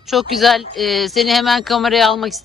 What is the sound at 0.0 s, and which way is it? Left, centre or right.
Speech, centre.